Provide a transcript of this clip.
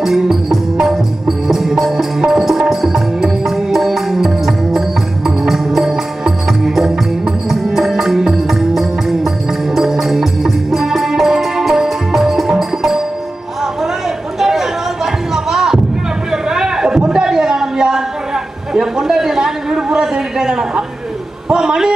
என் பொண்டாட்டியை காணோம்யா. என் பொண்டாட்டியை நானும் வீடு பூரா தேடிட்டேன். மணி.